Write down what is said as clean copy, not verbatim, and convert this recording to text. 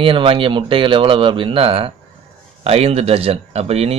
இனியன் வாங்கிய முட்டைகள் எவ்வளவு அப்படின்னா 5 டஜன். அப்போ.